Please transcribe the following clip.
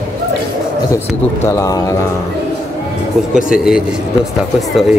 E questa è tutta questo è, dove sta? Questo è.